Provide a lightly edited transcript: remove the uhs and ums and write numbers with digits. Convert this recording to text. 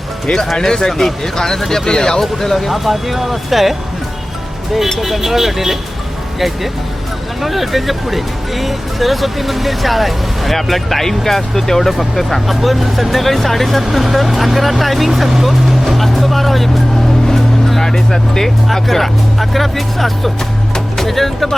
हे खाण्यासाठी हे खाण्यासाठी आपल्याला यावं कुठे लागेल? हा बाजीराव रस्ता आहे. पुढे इथं गणराज हॉटेल आहे, या इथे गणराज हॉटेलच्या पुढे ही सरस्वती मंदिर शाळा आहे. आणि आपला टाइम काय असतो तेवढं फक्त सांगा. आपण संध्याकाळी 7:30 नंतर 11 टायमिंग सांगतो, असतो 12 वाजेपर्यंत. 7:30 ते 11. 11 फिक्स असतो, त्याच्यानंतर.